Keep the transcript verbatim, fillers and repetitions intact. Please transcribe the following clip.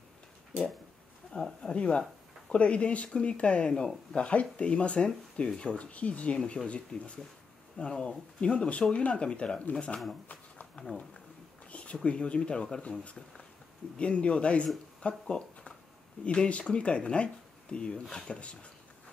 いや、あ、あるいはこれ遺伝子組み換えのが入っていませんという表示、非ジーエム表示って言いますが、あの日本でも醤油なんか見たら皆さんあのあの食品表示見たら分かると思いますけど、原料大豆かっこ遺伝子組み換えでないっていうような書き方します。